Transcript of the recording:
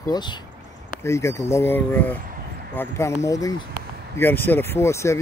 Course. Okay, you got the lower rocker panel moldings. You got a set of 4 7.